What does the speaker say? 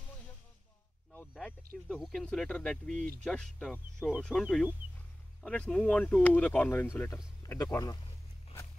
Now that is the hook insulator that we just shown to you. Now let's move on to the corner insulators at the corner.